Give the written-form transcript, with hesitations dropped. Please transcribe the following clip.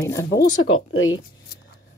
I've also got the